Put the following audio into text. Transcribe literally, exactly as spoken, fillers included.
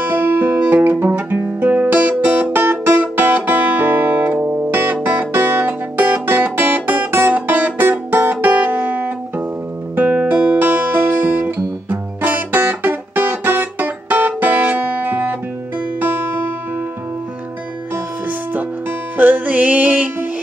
Mephistopheles.